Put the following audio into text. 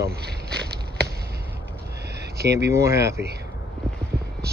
Can't be more happy.